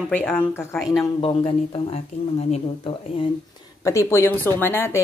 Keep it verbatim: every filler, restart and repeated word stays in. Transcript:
Siyempre, ang kakain ng bongga nitong aking mga niluto. Ayan. Pati po yung suma natin.